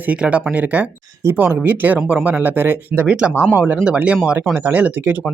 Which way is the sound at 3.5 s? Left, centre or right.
Right.